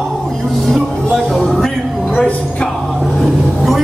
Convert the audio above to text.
You look like a real race car. Going.